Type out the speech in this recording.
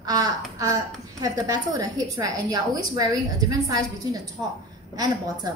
have the battle with the hips, right, and you're always wearing a different size between the top and the bottom.